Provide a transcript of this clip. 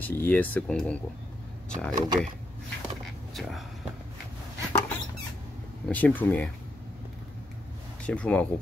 ES000. 자, 요게 자, 신품이에요. 신품하고.